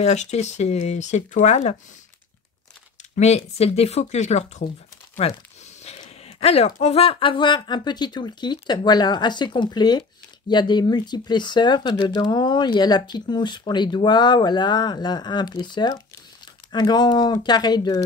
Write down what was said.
Acheté ces toiles, mais c'est le défaut que je leur trouve. Voilà. Alors, on va avoir un petit toolkit, voilà, assez complet. Il y a des multiplesseurs dedans, il y a la petite mousse pour les doigts, voilà, là, un plesseur. Un grand carré de